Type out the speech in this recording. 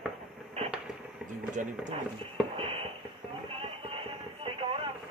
Dihujani betul itu.